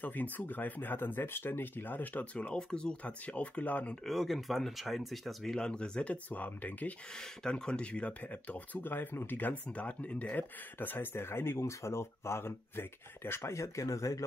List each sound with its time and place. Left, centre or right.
0.0 s speech: left
2.3 s speech: left
4.0 s speech: centre
5.7 s speech: centre
6.3 s speech: left
7.2 s speech: centre; by 9.5 s left
9.5 s speech: left
13.4 s speech: left